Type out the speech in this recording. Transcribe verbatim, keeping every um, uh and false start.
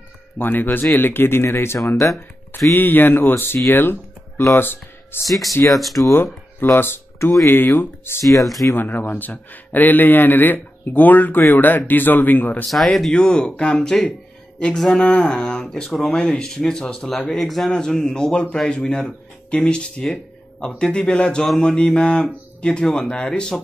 भनेको चाहिँ यसले के दिने रहेछ भन्दा three N O C L plus six H two O plus two A U C L three भनेर भन्छ। र यसले यहाँनिर गोल्डको एउटा डिजल्भिङ गरेर, सायद यो काम चाहिँ एकजना, यसको रमाइलो हिस्ट्री नै छ जस्तो लाग्यो, एकजना जुन Nobel prize winner chemist थिए, अब त्यति बेला जर्मनीमा के थियो भन्दाखेरि।